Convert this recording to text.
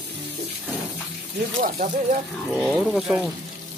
Ini gua ada ya. Oh, kosong.